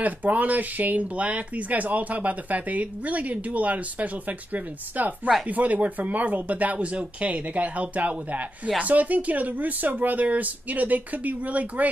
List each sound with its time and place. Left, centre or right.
0.0 s speech: right